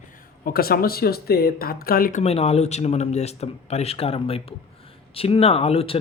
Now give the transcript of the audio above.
ఒక సమస్య వస్తే తాత్కాలికమైన ఆలోచన మనం చేస్తాం పరిష్కారం వైపు. చిన్న ఆలోచన.